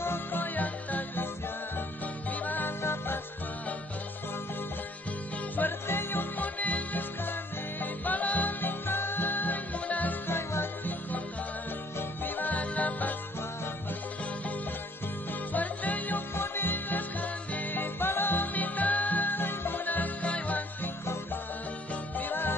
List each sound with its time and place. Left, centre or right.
0.0 s music: left
2.3 s music: left
2.8 s music: left
5.6 s music: left
6.3 s music: left
10.2 s music: left
12.0 s music: left
15.5 s music: left
16.3 s music: left
17.9 s music: left
22.1 s music: left